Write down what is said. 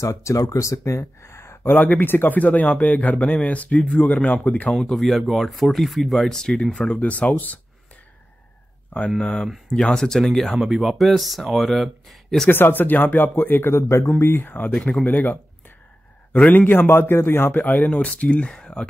साथ chill out कर सकते हैं। और आगे पीछे काफ़ी ज़्यादा यहाँ पे घर बने हुए हैं। स्ट्रीट व्यू अगर मैं आपको दिखाऊं तो we have got 40 feet wide street in front of this house. And यहाँ से चलेंगे हम अभी वापस। और इसके साथ साथ यहाँ पे आपको एक अदद बेडरूम भी देखने को मिलेगा। रेलिंग की हम बात करें तो यहाँ पे आयरन और स्टील।